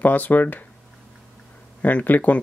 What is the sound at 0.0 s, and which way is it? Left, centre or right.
Speech, left.